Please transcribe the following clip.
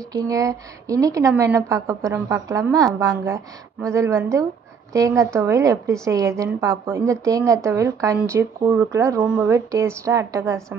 இருக்கீங்க? இன்றைக்கி நம்ம என்ன பார்க்க போகிறோம் பார்க்கலாமா? வாங்க. முதல் வந்து தேங்காய் துவையல் எப்படி செய்யறதுன்னு பார்ப்போம். இந்த தேங்காய் துவையல் கஞ்சி கூழுக்கெலாம் ரொம்பவே டேஸ்ட்டாக அட்டகாசமாக.